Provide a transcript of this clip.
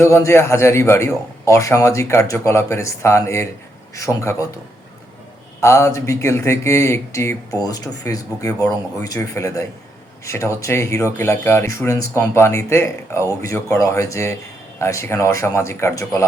গোবিন্দগঞ্জে হাজারীবাড়ি অসামাজিক কার্যকলাপের স্থান এর সংখ্যা কত? আজ বিকেল থেকে একটি পোস্ট ফেসবুকে বরং হইচই ফেলে দেয়। সেটা হচ্ছে হিরক এলাকার ইন্স্যুরেন্স কোম্পানিতে অভিযোগ করা হয় যে সেখানে অসামাজিক কার্যকলাপ।